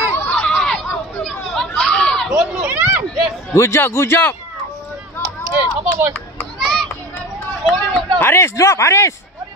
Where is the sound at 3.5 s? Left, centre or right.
Left.